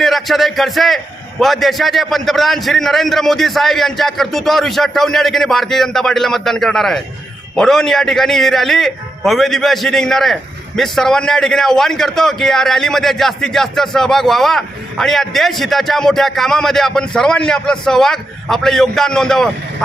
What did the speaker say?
रक्षाताई खडसे व देशाचे पंतप्रधान श्री नरेंद्र मोदी साहेब यांच्या कर्तृत्वावर विश्वास ठेवून या ठिकाणी भारतीय जनता पार्टीला मतदान करणार आहे. म्हणून या ठिकाणी ही रॅली भव्य दिव्य अशी निघणार आहे. मी सर्वांना या ठिकाणी आव्हान करतो की या रॅलीमध्ये जास्तीत जास्त सहभाग व्हावा आणि या देशहिताच्या मोठ्या कामामध्ये आपण सर्वांनी आपला सहभाग, आपलं योगदान नोंदवावं.